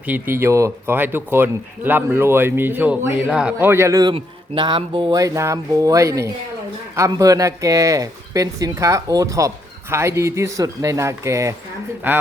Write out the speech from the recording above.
พีติโย ขอให้ทุกคนร่ำรวยมีโชคมีลาภโอ้อย่าลืมน้ำบวยน้ำบวยนี่ อำเภอนาแกเป็นสินค้าโอท็อปขายดีที่สุดในนาแก 30